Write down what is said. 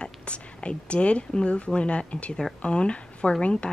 I did move Luna into their own 4-ring binder.